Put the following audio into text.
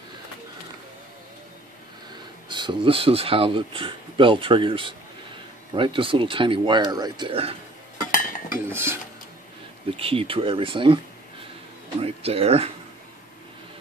So this is how the bell triggers, right? This little tiny wire right there is the key to everything, right there.